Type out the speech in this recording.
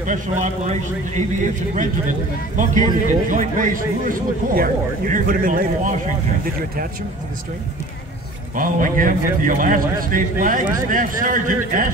Special Operations Aviation Regiment, located at Joint Base Lewis McChord, Yeah, you can put them in later. Washington. Did you attach them to the string? Following him with the Alaska State flag is Staff Sergeant